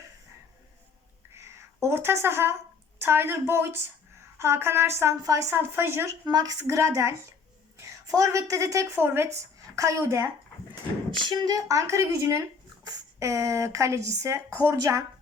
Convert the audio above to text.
Orta saha Tyler Boyd, Hakan Arslan, Faysal Fajr, Max Gradel. Forvet'te de tek forvet Kayode. Şimdi Ankaragücü'nün kalecisi Korcan.